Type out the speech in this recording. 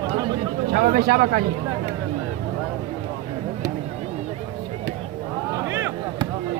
शाबाश शाबाश काजी।